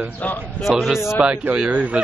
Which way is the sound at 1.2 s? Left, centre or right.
Right.